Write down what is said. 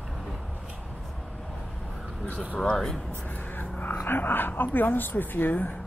There's a Ferrari. I'll be honest with you.